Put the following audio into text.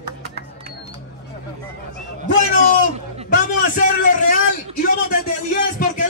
Bueno, vamos a hacerlo real y vamos desde 10 porque